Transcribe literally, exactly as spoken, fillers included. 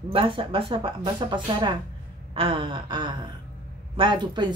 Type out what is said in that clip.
Vas a, vas a, vas a pasar a, a, a, a tus pensamientos.